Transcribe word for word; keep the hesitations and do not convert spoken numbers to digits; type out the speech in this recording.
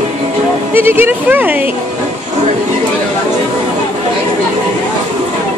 Did you get a fright?